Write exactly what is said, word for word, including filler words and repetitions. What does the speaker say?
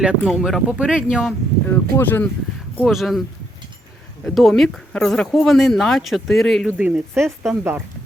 Номера. Попередньо е, кожен, кожен домік розрахований на чотири людини. Це стандарт.